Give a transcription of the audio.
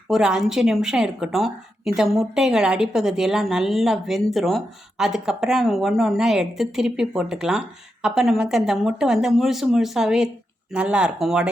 ஒரு 5 நிமிஷம் இருக்கட்டும். இந்த முட்டைகள் அடிப்பகுதியெல்லாம் நல்லா வெந்துடும். அதுக்கப்புறம் ஒன்று ஒன்றா எடுத்து திருப்பி போட்டுக்கலாம். அப்போ நமக்கு அந்த முட்டை வந்து முழுசு முழுசாகவே நல்லாயிருக்கும்.